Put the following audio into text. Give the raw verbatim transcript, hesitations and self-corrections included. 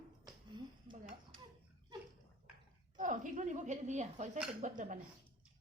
อืมบ่แล้ว เออพริกรุ่นนี้บ่เผ็ดดีอ่ะขอใส่เป็นเบิดเด้อบัดนี้